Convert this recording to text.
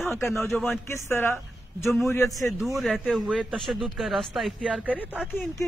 यहाँ का नौजवान किस तरह जमहूरियत से दूर रहते हुए तशद्दुद का रास्ता इख्तियार करे ताकि इनके।